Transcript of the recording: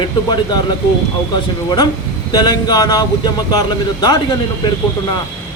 పెట్టుబడిదారులకు అవకాశం ఇవ్వడం తెలంగాణ ఉద్యమకారుల మీద దాడిగా నేను పేర్కొంటున్నా.